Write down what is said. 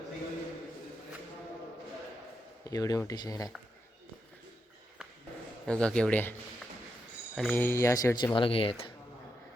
एवढी मोठी शेड आहे बघा केवढी आहे. आणि या शेडचे मालक हे आहेत.